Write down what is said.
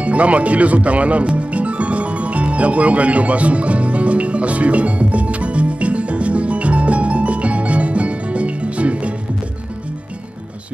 Nga makili ezotanga nanu ya koyoka liloba suka. À suivre.